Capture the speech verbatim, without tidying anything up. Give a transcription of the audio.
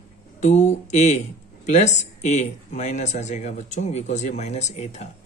Two a plus a minus आ जाएगा बच्चों, because ये माइनस ए था।